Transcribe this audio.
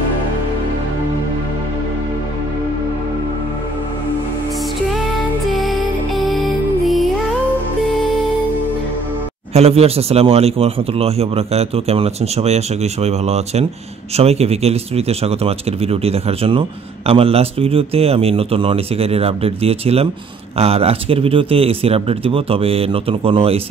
Stranded in the open. Hello viewers, আসসালামু আলাইকুম রহমতুল্লাহি ওবরাকাতু। কেমন আছেন সবাই? আশা করি সবাই ভালো আছেন। সবাইকে ভেহিকেল স্টোরিতে স্বাগতম আজকের ভিডিওটি দেখার জন্য। আমার লাস্ট ভিডিওতে আমি নতুন নন এসি গাড়ির আপডেট দিয়েছিলাম, আর আজকের ভিডিওতে এসির আপডেট দিব। তবে নতুন কোনো এসি